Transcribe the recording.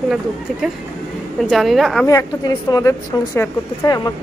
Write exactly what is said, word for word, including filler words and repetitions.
কিনা দূর থেকে জানি না। আমি একটা জিনিস তোমাদের সঙ্গে শেয়ার করতে চাই। আমার।